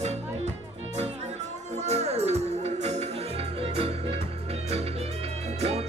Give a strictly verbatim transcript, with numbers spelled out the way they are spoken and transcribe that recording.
Sing it all the way.